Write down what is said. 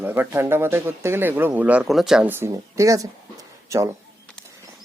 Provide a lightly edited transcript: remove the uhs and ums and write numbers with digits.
এবার ঠান্ডা মাথায় করতে গেলে এগুলো ভুল হওয়ার কোনো চান্সই নেই, ঠিক আছে? চলো।